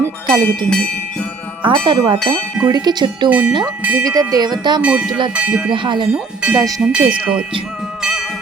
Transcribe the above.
కలుగుతుంది. ఆ తరువాత గుడికి చుట్టూ ఉన్న వివిధ దేవతామూర్తుల విగ్రహాలను దర్శనం చేసుకోవచ్చు.